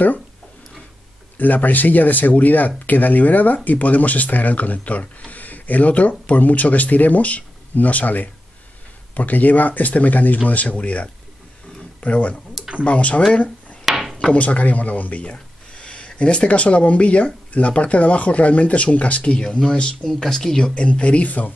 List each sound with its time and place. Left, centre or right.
1.4 s speech: left
13.3 s a sound: left
13.8 s drawer open or close: centre
14.3 s speech: left
15.2 s speech: left